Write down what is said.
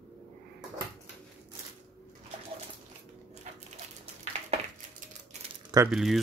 Кабель.